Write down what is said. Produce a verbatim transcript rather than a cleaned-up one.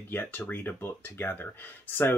Yet to read a book together. So.